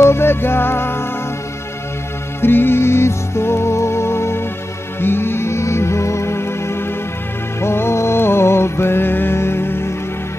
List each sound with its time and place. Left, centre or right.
0.0 s music: left
2.4 s music: left